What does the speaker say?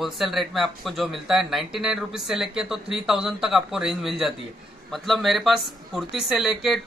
Wholesale rate में आपको जो मिलता है 99 रुपीज से लेके तो 3000 तक आपको रेंज मिल जाती है। मतलब मेरे पास कुर्ती से लेके।